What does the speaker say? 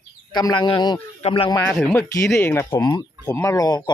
กำลังมาถึงเมื่อกี้นี่เองนะผมมารอก่อน